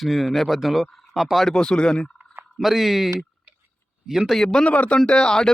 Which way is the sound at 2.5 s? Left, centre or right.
Centre.